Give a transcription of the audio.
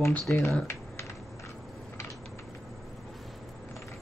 Want to do that.